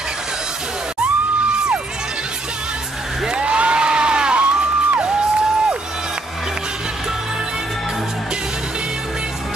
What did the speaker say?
Yeah!